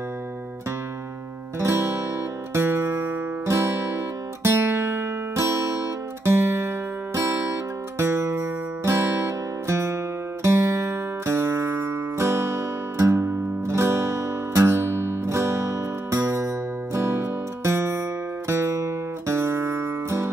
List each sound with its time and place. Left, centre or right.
1.6 s music: right